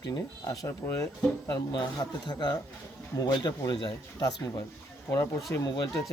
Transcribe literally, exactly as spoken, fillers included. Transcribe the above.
ফিফটিনে আসার পরে তার মা- হাতে থাকা মোবাইলটা পড়ে যায়, টাচ মোবাইল। পড়ার পর সেই মোবাইলটা।